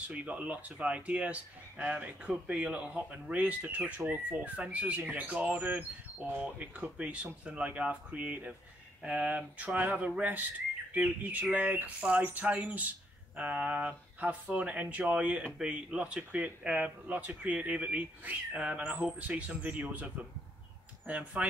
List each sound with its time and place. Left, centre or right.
0.1 s speech: right
21.1 s speech: right